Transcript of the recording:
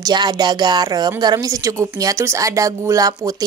Ada garam, garamnya secukupnya, terus ada gula putih.